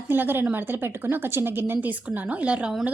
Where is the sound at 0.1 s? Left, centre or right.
Right.